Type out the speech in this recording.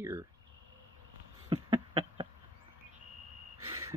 Here.